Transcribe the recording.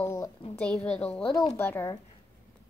David a little better.